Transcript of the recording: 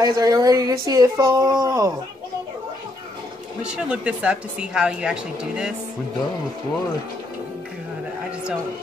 Guys, are you ready to see it fall? We should look this up to see how you actually do this. We've done it before. God, I just don't.